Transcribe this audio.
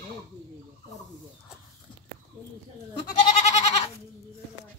2 বিঘা, 4 বিঘা, 40,000।